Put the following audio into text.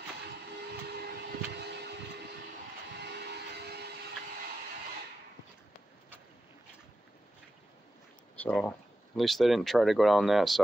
So at least they didn't try to go down that side.